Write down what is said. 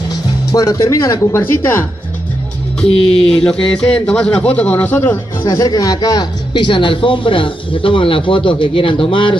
Bueno, termina la comparsita y los que deseen tomarse una foto con nosotros se acercan acá, pisan la alfombra, se toman las fotos que quieran tomar.